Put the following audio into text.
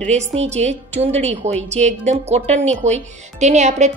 ડ્રેસની જે ચૂંદડી હોય, જે એકદમ કોટનની હોય, તેને આપણે